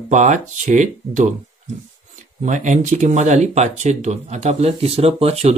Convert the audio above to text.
5/2. मग एनची किंमत आली 5/2. आता आपल्याला तिसरं पद शोधू.